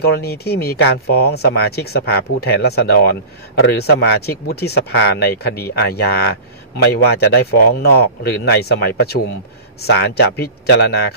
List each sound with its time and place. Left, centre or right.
0.0 s speech: left